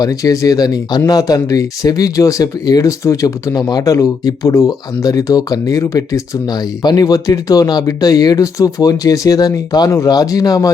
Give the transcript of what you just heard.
పనిచేసేదని అన్నా తండ్రి SEBI Joseph ఏడుస్తూ చెబుతున్న మాటలు ఇప్పుడు అందరితో కన్నీరు పెట్టిస్తున్నాయి. పని ఒత్తిడితో నా బిడ్డ ఏడుస్తూ ఫోన్ చేసేదని, తాను రాజీనామా